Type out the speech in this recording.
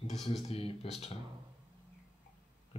This is the piston.